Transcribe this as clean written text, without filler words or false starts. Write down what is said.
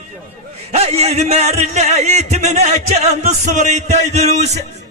Ay idmar la yetmnakan d ṣṣber idda idrus.